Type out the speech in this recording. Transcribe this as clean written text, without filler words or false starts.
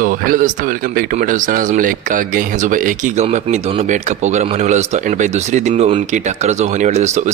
तो हेलो दोस्तों, welcome back to my channel. हम लेकर आ गए हैं जो भाई एक ही गांव में अपनी दोनों बैंड का प्रोग्राम होने वाला दोस्तों। एंड भाई दूसरे दिन उनकी टक्कर जो होने वाले दोस्तों।